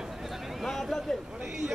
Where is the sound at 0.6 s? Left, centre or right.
Centre.